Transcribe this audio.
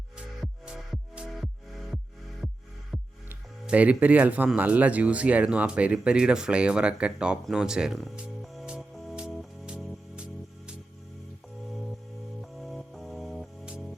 Peri peri അൽഫാം നല്ല juicy ആയിരുന്നു. ആ പെരിപ്പെരിയുടെ ഫ്ലേവറൊക്കെ ടോപ്പ് നോച്ച് ആയിരുന്നു.